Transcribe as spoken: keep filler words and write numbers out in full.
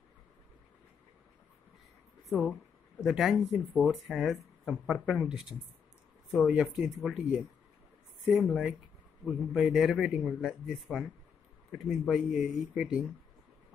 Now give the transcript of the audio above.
So the tangential force has some perpendicular distance. So F T is equal to A. Same like by derivating like this one, that means by uh, equating.